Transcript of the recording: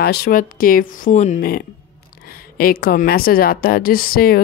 अश्वत्थ के फ़ोन में एक मैसेज आता है जिससे।